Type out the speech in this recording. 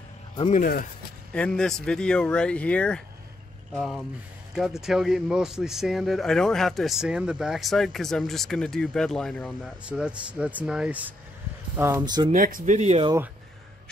I'm gonna end this video right here. Got the tailgate mostly sanded. I don't have to sand the backside because I'm just gonna do bed liner on that. So that's nice. So next video